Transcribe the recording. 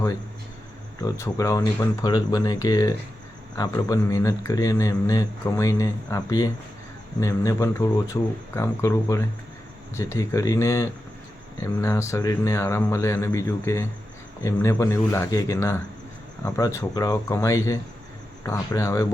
હોય તો છોકરાઓની પણ ફરજ બને કે આપણે પણ મહેનત કરીએ અને એમને કમાઈને આપીએ અને એમને પણ થોડું ઓછું કામ કરવું પડે, જેથી કરીને એમના શરીરને આરામ મળે. અને બીજું કે એમને પણ એવું લાગે કે ના, આપણા છોકરાઓ કમાય છે તો આપણે હવે.